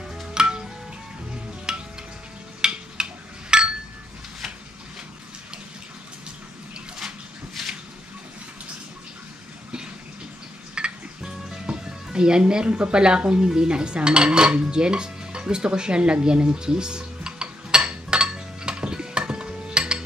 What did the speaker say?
Ayan, meron pa pala akong hindi na isama ingredients. Gusto ko siyang lagyan ng cheese.